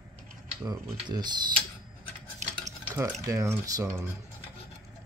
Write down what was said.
But with this cut down some.